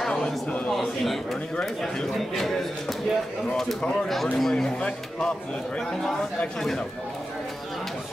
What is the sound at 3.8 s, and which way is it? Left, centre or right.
Speech, centre.